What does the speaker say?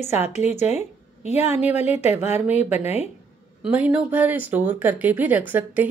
साथ ले जाएं या आने वाले त्यौहार में बनाएं। महीनों भर स्टोर करके भी रख सकते हैं।